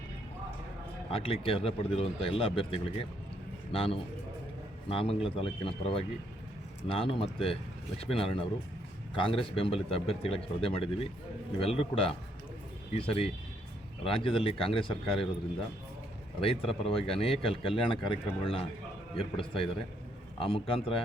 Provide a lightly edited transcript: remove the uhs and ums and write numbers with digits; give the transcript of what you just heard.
ಹಾಕಲಿಕ್ಕೆ ಅರ್ಹ ಪಡೆದಿರುವಂಥ ಎಲ್ಲ ಅಭ್ಯರ್ಥಿಗಳಿಗೆ ನಾನು ನಾಗಮಂಗಲ ತಾಲೂಕಿನ ಪರವಾಗಿ ನಾನು ಮತ್ತು ಲಕ್ಷ್ಮೀನಾರಾಯಣ ಅವರು ಕಾಂಗ್ರೆಸ್ ಬೆಂಬಲಿತ ಅಭ್ಯರ್ಥಿಗಳಾಗಿ ಸ್ಪರ್ಧೆ ಮಾಡಿದ್ದೀವಿ. ನೀವೆಲ್ಲರೂ ಕೂಡ ಈ ಸರಿ ರಾಜ್ಯದಲ್ಲಿ ಕಾಂಗ್ರೆಸ್ ಸರ್ಕಾರ ಇರೋದ್ರಿಂದ ರೈತರ ಪರವಾಗಿ ಅನೇಕ ಕಲ್ಯಾಣ ಕಾರ್ಯಕ್ರಮಗಳನ್ನ ಏರ್ಪಡಿಸ್ತಾ ಇದ್ದಾರೆ. ಆ ಮುಖಾಂತರ.